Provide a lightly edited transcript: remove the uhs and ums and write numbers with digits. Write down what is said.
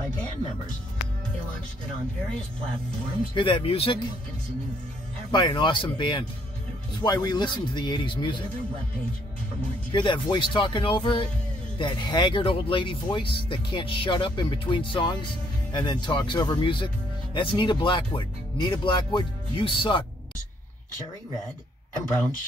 By band members. They launched it on various platforms. Hear that music? By an awesome band. That's why we listen to the 80s music. Hear that voice talking over it? That haggard old lady voice that can't shut up in between songs and then talks over music? That's Nina Blackwood. Nina Blackwood, you suck. Cherry red and brown.